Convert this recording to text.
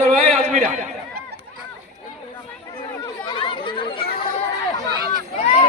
ভাই আজমিরা।